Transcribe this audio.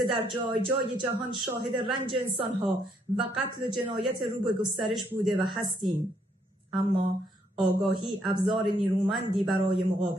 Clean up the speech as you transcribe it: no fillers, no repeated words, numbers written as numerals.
در جای جای جهان شاهد رنج انسانها و قتل و جنایت رو به گسترش بوده و هستیم. اما آگاهی ابزار نیرومندی برای مقابله.